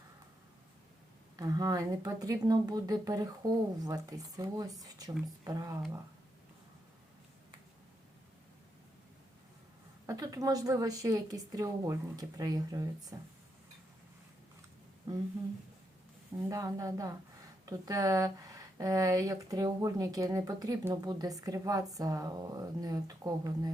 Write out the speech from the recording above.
Ага, і не потрібно буде переховуватись. Ось в чому справа. А тут, можливо, ще якісь треугольники проігруються. Угу. Да. Тут як треугольники, не потрібно буде скриватися ні від кого, не.